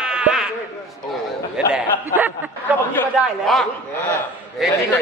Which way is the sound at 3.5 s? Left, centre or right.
Centre.